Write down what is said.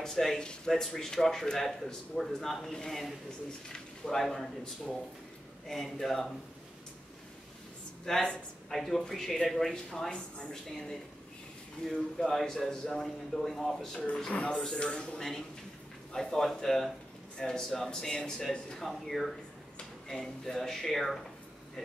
Say, let's restructure that, because or does not mean and, is at least what I learned in school. And that, I do appreciate everybody's time. I understand that you guys as zoning and building officers and others that are implementing, I thought, as Sam said, to come here and share.